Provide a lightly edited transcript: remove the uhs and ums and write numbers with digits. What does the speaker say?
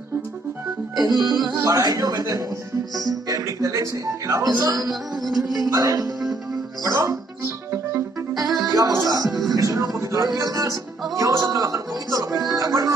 Para ello metemos el brick de leche en la bolsa, ¿vale? ¿De acuerdo? Y vamos a flexionar un poquito las piernas y vamos a trabajar un poquito los bíceps, ¿de acuerdo?